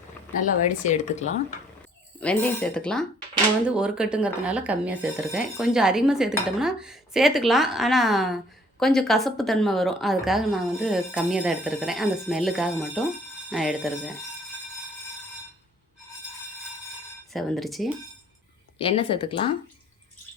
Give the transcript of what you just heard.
நல்லா வடித்து எடுத்துக்கலாம். வெந்தயம் சேர்த்துக்கலாம். நான் வந்து ஒரு கட்டுங்கிறதுனால கம்மியாக சேர்த்துருக்கேன். கொஞ்சம் அதிகமாக சேர்த்துக்கிட்டோம்னா சேர்த்துக்கலாம், ஆனால் கொஞ்சம் கசப்பு தன்மை வரும். அதுக்காக நான் வந்து கம்மியாக தான் எடுத்துருக்கிறேன். அந்த ஸ்மெல்லுக்காக மட்டும் நான் எடுத்துருக்கேன். செவந்துருச்சு. எண்ணெய் சேர்த்துக்கலாம்.